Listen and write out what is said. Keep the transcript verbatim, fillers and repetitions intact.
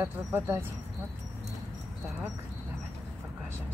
Выпадать. Вот так, давай покажем.